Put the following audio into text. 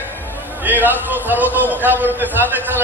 ఈ రాష్ట్రం సర్వతోముఖాభివృద్ధి సాధించాలి.